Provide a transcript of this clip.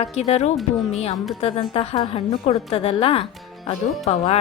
ಹಾಕಿದರೂ ಭೂಮಿ ಅಮೃತದಂತಹ ಹಣ್ಣು ಕೊಡುತ್ತದಲ್ಲ, ಅದು ಪವಾಡ.